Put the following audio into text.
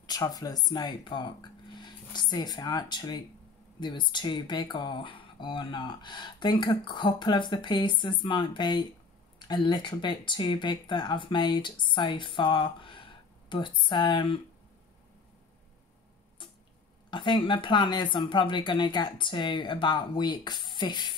Traveller's Notebook to see if it actually was too big or not. I think a couple of the pieces might be a little bit too big that I've made so far, but I think my plan is I'm probably going to get to about week 15.